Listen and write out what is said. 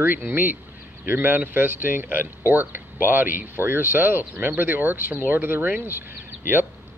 You're eating meat. You're manifesting an orc body for yourself. Remember the orcs from Lord of the Rings? Yep.